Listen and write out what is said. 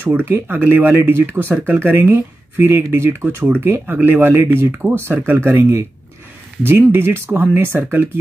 छोड़ के अगले वाले डिजिट को सर्कल करेंगे, फिर एक डिजिट को छोड़ के अगले वाले डिजिट को सर्कल करेंगे। जिन डिजिट्स को हमने सर्कल किया।